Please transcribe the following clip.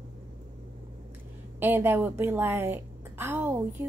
And they would be like, oh, you